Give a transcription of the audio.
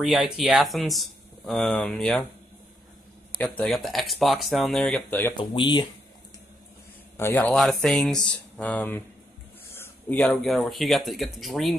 FreeIT Athens. Yeah. Got the Xbox down there. Got the Wii. You got a lot of things. We got over here. Got the Dream.